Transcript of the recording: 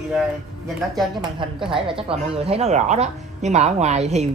Nhìn ở trên cái màn hình có thể là chắc là mọi người thấy nó rõ đó, nhưng mà ở ngoài thì.